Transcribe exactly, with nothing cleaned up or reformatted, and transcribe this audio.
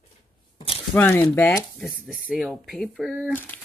Front and back. This is the sealed paper.